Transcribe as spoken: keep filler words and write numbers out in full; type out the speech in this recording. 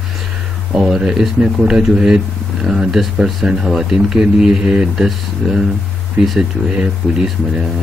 और इसमें कोटा जो है दस परसेंट ख़वातीन के लिए है, दस फ़ीसद जो है पुलिस।